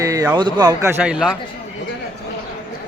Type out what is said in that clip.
ಯಾವುದಕ್ಕೂ ಅವಕಾಶ ಇಲ್ಲ.